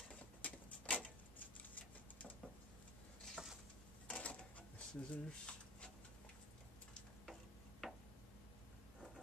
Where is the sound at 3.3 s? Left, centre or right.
Centre.